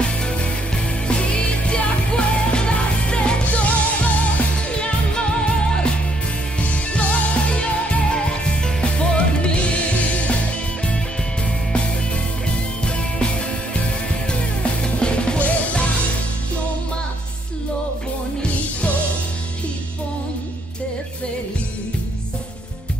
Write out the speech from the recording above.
Si te acuerdas de todo, mi amor, no llores por mí. Recuerda no más lo bonito y ponte feliz.